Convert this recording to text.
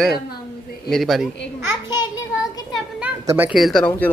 मेरी बारी। आप खेलने होगे तब ना। तब मैं खेलता रहूँ, चलो।